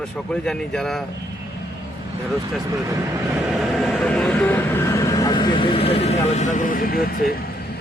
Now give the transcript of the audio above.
সকলেই জানি যারা ঢেঁড়স চাষ করে থাকে। তো মূলত আজকে যে বিষয়টি নিয়ে আলোচনা করবো সেটি হচ্ছে